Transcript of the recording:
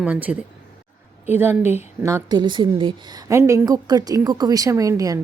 మంచిది. ఇదండి నాకు తెలిసింది. అండ్ ఇంకొక విషయం ఏంటి అంటే.